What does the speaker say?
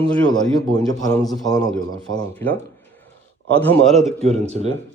Dolandırıyorlar. Yıl boyunca paranızı falan alıyorlar falan filan. Adamı aradık görüntülü.